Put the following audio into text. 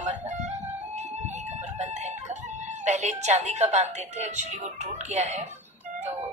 कमरबंद, ये कमरबंद है इनका। पहले चांदी का बांधते थे, एक्चुअली वो टूट गया है तो।